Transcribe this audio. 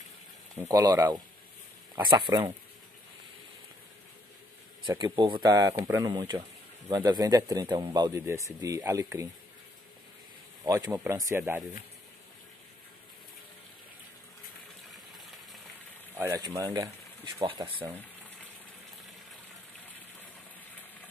Um coloral. Açafrão. Isso aqui o povo tá comprando muito, ó. Wanda vende é 30 um balde desse de alecrim. Ótimo para ansiedade, viu? Olha as mangas, exportação.